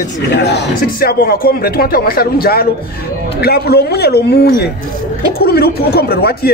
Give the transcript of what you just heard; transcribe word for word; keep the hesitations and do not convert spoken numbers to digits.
Sithi siyabonga, comrade, ungathi ungahlala unjalo lapho. Lo munye lo munye ukhulumile ucomrade wathi.